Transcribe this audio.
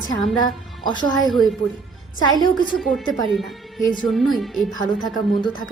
আমরা অসহায় হয়ে পড়ি, চাইলেও কিছু করতে পারি না। এই জন্যই এই ভালো থাকা মন্দ থাকা।